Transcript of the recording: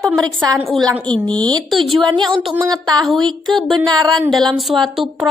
Pemeriksaan ulang ini tujuannya untuk mengetahui kebenaran dalam suatu